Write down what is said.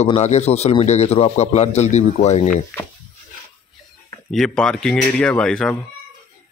बना के social media के थ्रू आपका प्लाट जल्दी बिकवाएंगे। ये पार्किंग एरिया है भाई साहब।